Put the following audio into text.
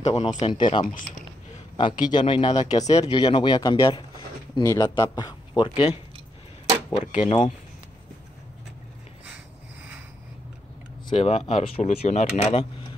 O nos enteramos. Aquí ya no hay nada que hacer. Yo ya no voy a cambiar ni la tapa. ¿Por qué? Porque no se va a solucionar nada.